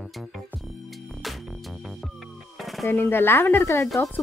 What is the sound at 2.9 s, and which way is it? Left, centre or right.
Speech, left.